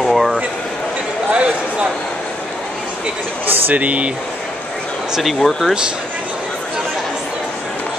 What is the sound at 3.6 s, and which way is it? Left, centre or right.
Speech, right.